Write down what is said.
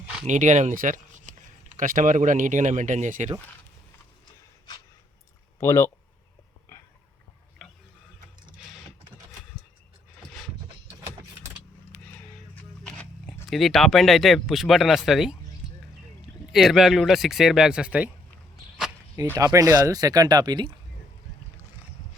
నీట్గానే ఉంది sir. Customer కూడా నీట్గానే maintain చేసారు. పోలో. ఇది టాప్ ఎండ్ అయితే పుష్ బటన్ వస్తుంది. ఎయిర్ బ్యాగ్లు కూడా 6 ఎయిర్ బ్యాగ్స్ వస్తాయి. ఇది టాప్ ఎండ్ కాదు, సెకండ్ టాప్ ఇది.